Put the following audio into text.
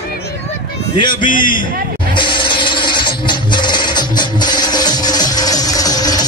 ये अभी।